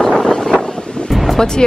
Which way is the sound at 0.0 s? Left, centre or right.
Centre.